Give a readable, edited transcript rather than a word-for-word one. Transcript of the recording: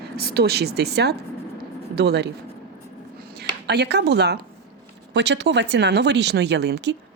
160 доларів. А яка була початкова ціна новорічної ялинки?